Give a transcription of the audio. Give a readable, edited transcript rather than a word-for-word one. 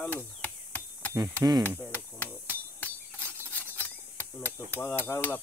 Pero como me tocó agarrar una.